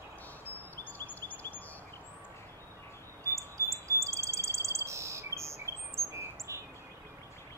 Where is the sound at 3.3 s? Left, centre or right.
Right.